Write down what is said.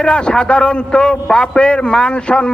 এরা সাধারণত বাপের মান সম্মান।